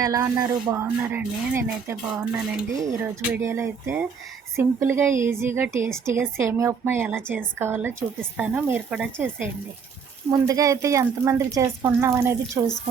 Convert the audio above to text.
ఎలా ఉన్నారు? బాగున్నారండి? నేనైతే బాగున్నానండి. ఈరోజు వీడియోలో అయితే సింపుల్గా, ఈజీగా, టేస్టీగా సేమియా ఉప్మా ఎలా చేసుకోవాలో చూపిస్తాను. మీరు కూడా చూసేయండి. ముందుగా అయితే ఎంతమందికి చేసుకుంటున్నాం అనేది.